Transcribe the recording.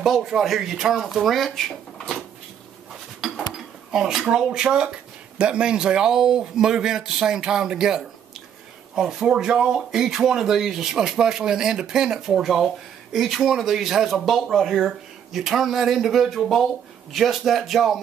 Bolts right here, you turn with the wrench. On a scroll chuck, that means they all move in at the same time together. On a four jaw, each one of these, especially an independent four jaw, each one of these has a bolt right here. You turn that individual bolt, just that jaw.